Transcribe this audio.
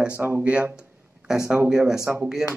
ऐसा हो गया, ऐसा हो गया, वैसा हो गया।